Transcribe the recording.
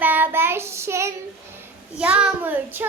Beraber Şen Yağmur.